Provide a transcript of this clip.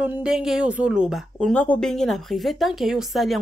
Ndenge yo ozoloba, olinga kobenge na privé, tant que yo osali yango.